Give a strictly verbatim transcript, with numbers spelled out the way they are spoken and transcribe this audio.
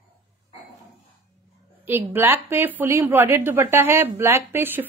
एक ब्लैक पे fully embroidered दुपट्टा है, ब्लैक पे।